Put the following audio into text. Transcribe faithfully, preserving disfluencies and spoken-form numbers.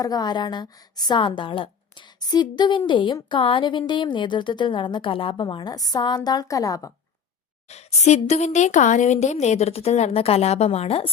വർഗം ആരാണ്? സാന്താള്. സിദ്ധുവിന്റെയും കാനുവിന്റെയും നേതൃത്വത്തിൽ നടന്ന കലാപമാണ് സാന്താൾ കലാപം. സിദ്ധുവിന്റെയും കാനുവിന്റെയും നേതൃത്വത്തിൽ നടന്ന കലാപമാണ്.